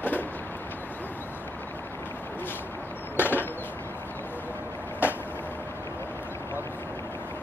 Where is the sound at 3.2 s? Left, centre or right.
Left.